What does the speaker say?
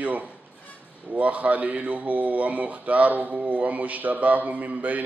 وخليله ومختاره ومجتباه من بين.